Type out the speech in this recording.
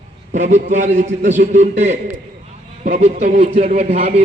ప్రభుత్వానికి చిత్తశుద్ధి ఉంటే ప్రభుత్వం ఇచ్చినటువంటి హామీ.